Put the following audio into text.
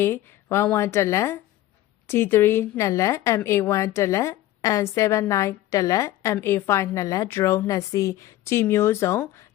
11 တက်လက် G3 2လက် MA1 တက်လက် M79 တက်လက် MA5 2လက် drone 2စီးကျည်မျိုးစုံ။